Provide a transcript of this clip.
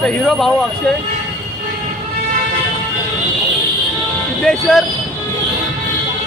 Hero Bhau Akshay Siddheshwar.